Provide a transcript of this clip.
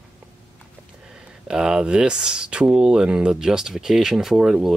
This tool and the justification for it will